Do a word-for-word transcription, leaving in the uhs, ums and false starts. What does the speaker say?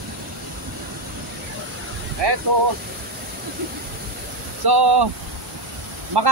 Eto. So,